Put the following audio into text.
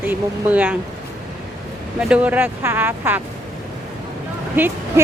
สี่มุมเมือง มาดูราคาผัก พริก